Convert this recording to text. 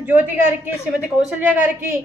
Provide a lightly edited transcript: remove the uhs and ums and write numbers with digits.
జ్యోతి గారికి, శ్రీమతి కౌసల్య గారికి.